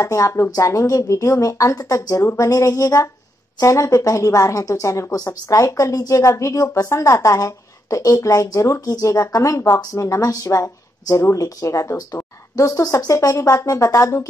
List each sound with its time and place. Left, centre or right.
0.0 s speech: left